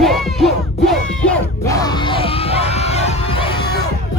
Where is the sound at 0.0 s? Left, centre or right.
Centre.